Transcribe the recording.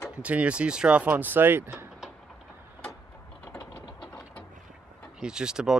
Continuous eavestrough on site. He's just about